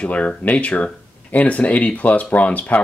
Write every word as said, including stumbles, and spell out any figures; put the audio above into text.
Nature, and it's an eighty plus bronze power.